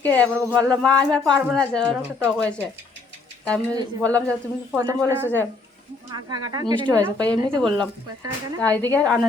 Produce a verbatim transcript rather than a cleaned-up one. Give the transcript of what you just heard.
এবার বললো, মা আমি আর পারবো না, যে ওর একটা টক হয়েছে। তা আমি বললাম যে তুমি প্রথম বলেছো যে মিষ্টি হয়েছে, তাই এমনিতে বললাম। তা এদিকে।